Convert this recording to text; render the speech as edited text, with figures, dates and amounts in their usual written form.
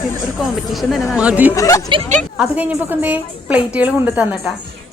ഒരു കോമ്പറ്റീഷൻ തന്നെ മതി. അത് കഴിഞ്ഞപ്പോൾ എന്തേ പ്ലേറ്റുകൾ കൊണ്ട് തന്നിട്ടാ.